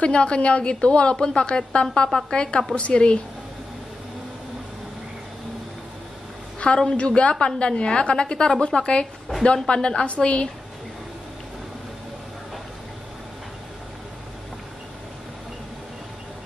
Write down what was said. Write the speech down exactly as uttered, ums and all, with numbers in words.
Kenyal-kenyal gitu walaupun pakai tanpa pakai kapur sirih. Harum juga pandannya karena kita rebus pakai daun pandan asli.